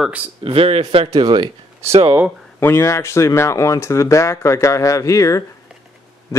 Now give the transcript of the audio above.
Works very effectively. So when you actually mount one to the back like I have here,